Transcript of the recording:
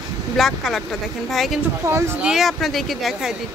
Black কালারটা দেখেন ভাইয়া কিন্তু ফলস দিয়ে আপনাদেরকে দেখায় দিচ্ছে।